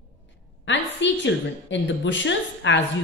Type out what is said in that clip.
And see children, in the bushes, as you